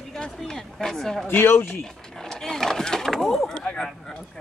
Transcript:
You guys stand. D-O-G.